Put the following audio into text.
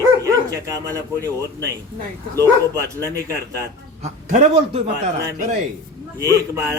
यांच्या कामाला कोणी होत नाही, लोक बदलामी करतात. हा, खरं बोलतोय म्हातारा, बदलामी. खरंय. एक बाळा.